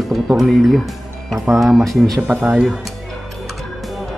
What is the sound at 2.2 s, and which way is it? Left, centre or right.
Speech, right.